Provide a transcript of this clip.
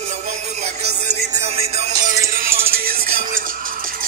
The one with my cousin, he tell me don't worry, the money is coming.